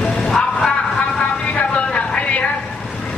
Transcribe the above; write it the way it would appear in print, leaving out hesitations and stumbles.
ทำตามที่จำเลยเนี่ยให้ดีนะ